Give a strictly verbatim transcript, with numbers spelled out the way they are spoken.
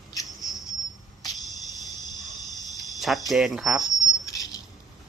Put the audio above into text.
ชัดเจนครับ